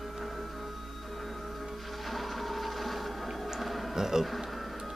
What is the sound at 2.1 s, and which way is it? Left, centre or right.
Music, centre.